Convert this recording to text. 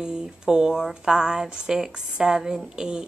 3, 4, 5, 6, 7, 8,